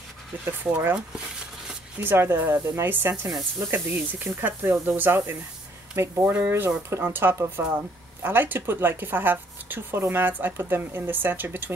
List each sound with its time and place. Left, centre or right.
0.5 s speech: right
2.0 s speech: right